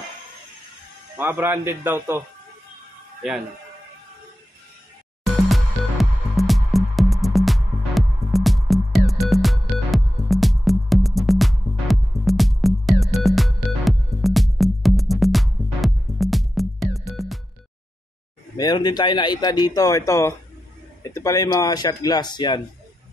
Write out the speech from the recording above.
Mga branded daw to. Yan. Meron din tayo nakita dito. Ito. Ito pala yung mga shot glass. Yan.